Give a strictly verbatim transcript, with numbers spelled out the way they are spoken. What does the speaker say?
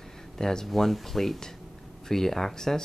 that has one plate for you to access.